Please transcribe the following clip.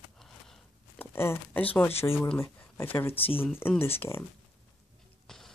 I just wanted to show you one of my favorite scene in this game.